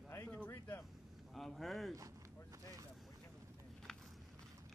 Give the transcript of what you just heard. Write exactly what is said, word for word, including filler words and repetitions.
Now you can treat them. I'm hurt. Or detain them. We can't detain them.